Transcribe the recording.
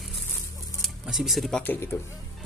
Masih bisa dipakai gitu.